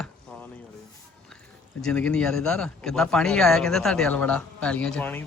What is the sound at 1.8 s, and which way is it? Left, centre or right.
Speech, centre.